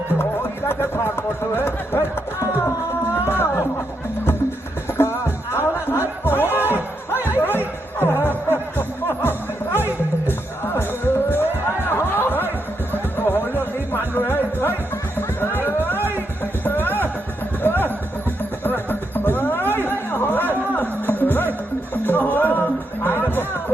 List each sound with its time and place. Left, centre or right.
0.7 s speech: left
3.2 s speech: left
4.9 s music: left
10.8 s music: left